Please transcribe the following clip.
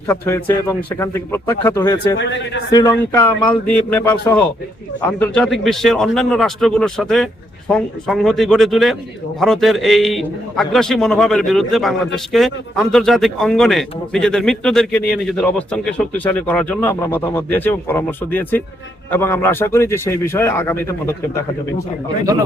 হয়েছে এবং সেখান থেকে প্রত্যাখ্যাত হয়েছে। শ্রীলঙ্কা, মালদ্বীপ, নেপাল সহ আন্তর্জাতিক বিশ্বের অন্যান্য রাষ্ট্রগুলোর সাথে সংহতি গড়ে তুলে ভারতের এই আগ্রাসী মনোভাবের বিরুদ্ধে বাংলাদেশকে আন্তর্জাতিক অঙ্গনে নিজেদের মিত্রদেরকে নিয়ে নিজেদের অবস্থানকে শক্তিশালী করার জন্য আমরা মতামত দিয়েছি এবং পরামর্শ দিয়েছি এবং আমরা আশা করি যে সেই বিষয়ে আগামীতে পদক্ষেপ দেখা যাবে ইনশাআল্লাহ।